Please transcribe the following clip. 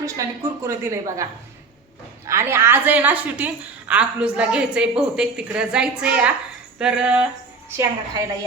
कृष्णाने कुरकुरं दिलंय बघा. आणि आज आहे ना शूटिंग अकलूजला घ्यायचंय, बहुतेक तिकडं जायचंय या. तर शेंगा खायला.